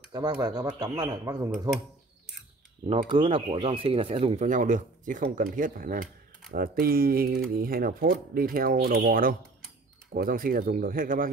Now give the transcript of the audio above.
Các bác về các bác cắm vào là các bác dùng được thôi. Nó cứ là của Zongshi là sẽ dùng cho nhau được, chứ không cần thiết phải là ti hay là phốt đi theo đầu bò đâu. Của Zongshi là dùng được hết các bác.